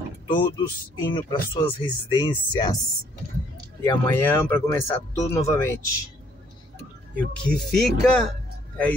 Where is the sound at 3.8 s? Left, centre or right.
Centre.